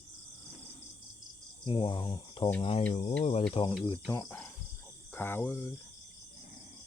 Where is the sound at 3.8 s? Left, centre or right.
Centre.